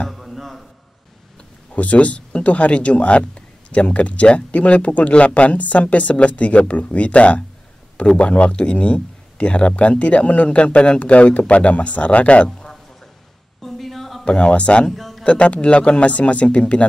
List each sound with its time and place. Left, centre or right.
0.1 s a sound: centre
1.7 s speech: left
13.6 s a sound: centre
14.2 s speech: left
14.9 s speech: centre
15.2 s speech: left